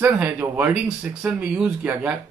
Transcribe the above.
है जो wording section में यूज किया गया।